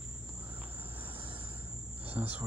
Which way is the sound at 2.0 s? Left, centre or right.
Centre.